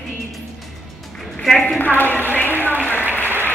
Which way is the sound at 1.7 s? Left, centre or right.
Left.